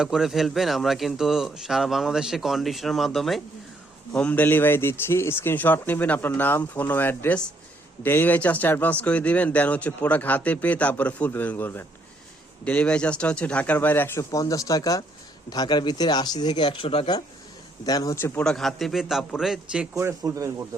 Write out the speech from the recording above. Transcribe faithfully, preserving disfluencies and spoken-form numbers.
করে ফেলবেন। আমরা কিন্তু সারা বাংলাদেশে কন্ডিশনের মাধ্যমে হোম ডেলিভারি দিচ্ছি। স্ক্রিনশট নেবেন, আপনার নাম, ফোন নম্বর, অ্যাড্রেস, ডেলিভারি চার্জটা অ্যাডভান্স করে দিবেন। দেন হচ্ছে প্রোডাক্ট হাতে পেয়ে তারপরে ফুল পেমেন্ট করবেন। ডেলিভারি চার্জটা হচ্ছে ঢাকার বাইরে একশো পঞ্চাশ টাকা, ঢাকার ভিতরে আশি থেকে একশো টাকা। দেন হচ্ছে প্রোডাক্ট হাতে পেয়ে তারপরে চেক করে ফুল পেমেন্ট করতে।